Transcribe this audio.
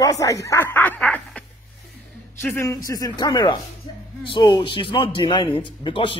Outside. She's in camera. So she's not denying it because she.